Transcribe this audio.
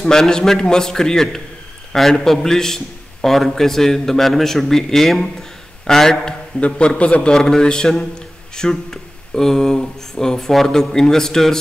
Management must create and publish, or you can say the management should be aim at the purpose of the organization, should for the investors.